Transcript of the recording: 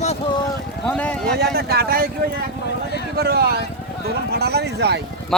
ওই একটা কাটায় কি ওই এক মামলা দেখতে পারো, দোকান ফাটালানি যায়।